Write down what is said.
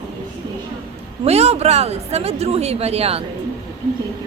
Ми обрали саме другий варіант.